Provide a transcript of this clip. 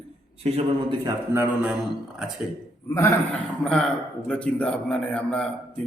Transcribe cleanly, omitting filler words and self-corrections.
সেই সবের মধ্যে কি আপনারও নাম আছে? না না, আমরা ওগুলো চিন্তা ভাবনা নেই। আমরা।